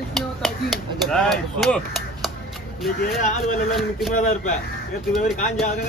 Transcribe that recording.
இன்னைக்கு ஆள் வேலை நீ திமிரா தான் இருப்ப. நேற்று மாதிரி காஞ்சி.